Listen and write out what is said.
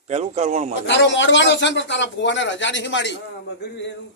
પેલું કરવાનું મારે. તારો મોડવાનો છે ને, પણ તારા ભુવાને રજા નહીં માડી.